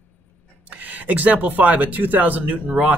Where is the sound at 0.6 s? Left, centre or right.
Right.